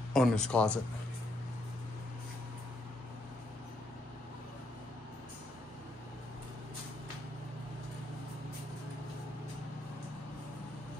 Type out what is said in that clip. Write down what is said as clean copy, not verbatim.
Owner's closet.